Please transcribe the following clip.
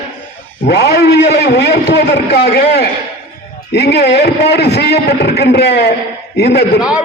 வாழ்வியலை உயர்த்துவதற்காக இங்கே ஏற்பாடு செய்யப்பட்டிருக்கின்ற இந்த திராவிட.